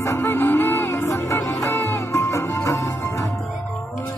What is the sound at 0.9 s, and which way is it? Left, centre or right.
Music, left.